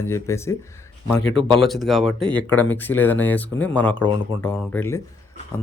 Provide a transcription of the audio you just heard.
అని చెప్పేసి మనకి ఎటు బల్ల వచ్చింది కాబట్టి ఇక్కడ మిక్సీలో ఏదైనా వేసుకుని మనం అక్కడ వండుకుంటాం అనమాట వెళ్ళి.